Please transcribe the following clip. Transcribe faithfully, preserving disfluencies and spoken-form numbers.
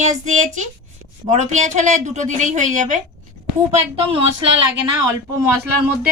পেঁয়াজ দিয়েছি, বড় পেঁয়াজ হলে দুটো দিলেই হয়ে যাবে। খুব একদম মশলা লাগে না, অল্প মশলার মধ্যে।